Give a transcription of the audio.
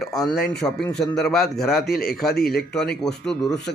Online shopping संदर्भात घरातील एखादी इलेक्ट्रॉनिक वस्तू दुरुस्त.